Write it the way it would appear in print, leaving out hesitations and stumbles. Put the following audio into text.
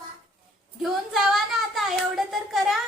घेऊन जावा ना आता, एवढं तर करा.